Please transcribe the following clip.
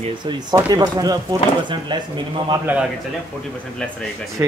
Sir 40% 40% less minimum आप लगा के चलें, 40% लेस रहेगा।